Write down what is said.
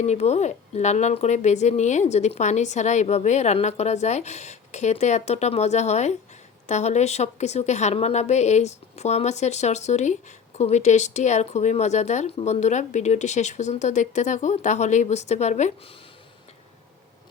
নিব। লাল লাল করে ভেজে নিয়ে যদি পানি ছাড়া এভাবে রান্না করা যায়, খেতে এতটা মজা হয়, তাহলে সব কিছুকে হার মানাবে এই পোয়া মাছের চচ্চড়ি। খুবই টেস্টি আর খুবই মজাদার। বন্ধুরা, ভিডিওটি শেষ পর্যন্ত দেখতে থাকো, তাহলেই বুঝতে পারবে।